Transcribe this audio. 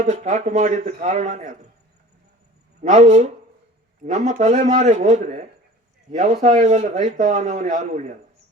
Start ಮಾಡಿದ್ದ ಕಾರಣನೇ ಅದು. ನಾವು ನಮ್ಮ ತಲೆಮಾರಿಗೆ ಹೋದರೆ ವ್ಯವಸಾಯದಲ್ಲಿ ರೈತ ಅನ್ನೋವನು ಯಾರು ಉಳಿಯಲ್ಲ.